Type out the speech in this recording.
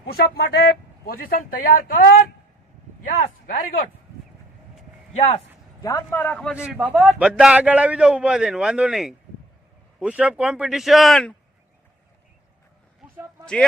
Push-up માટે position તૈયાર કર. Yes, very good. Yes, ધ્યાનમાં રાખવા જેવી બાબત. બધા આગળ આવી જાઓ ઊભા થઈને, વાંધો નહીં. Pushup competition. Pushup.